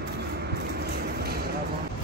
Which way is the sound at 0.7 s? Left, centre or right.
Right.